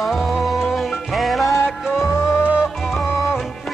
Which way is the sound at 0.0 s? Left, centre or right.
Centre.